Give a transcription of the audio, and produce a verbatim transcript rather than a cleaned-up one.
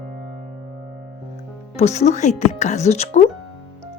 Послухайте казочку.